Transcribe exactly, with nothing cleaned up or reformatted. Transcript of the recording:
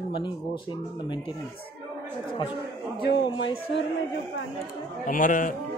Money goes in the maintenance. जो मैसूर में जो पैलेस है। हमारा।